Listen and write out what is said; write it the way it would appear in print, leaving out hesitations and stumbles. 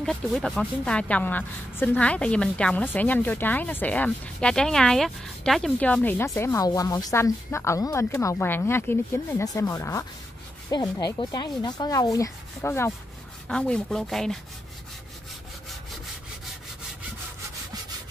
Khích cho quý bà con chúng ta trồng sinh thái, tại vì mình trồng nó sẽ nhanh cho trái, nó sẽ ra trái ngay á. Trái chôm chôm thì nó sẽ màu xanh, nó ẩn lên cái màu vàng ha, khi nó chín thì nó sẽ màu đỏ. Cái hình thể của trái thì nó có gâu nha, nó có gâu. Đó, nguyên một lô cây nè.